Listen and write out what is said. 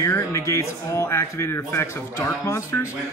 Negates all activated effects of dark monsters.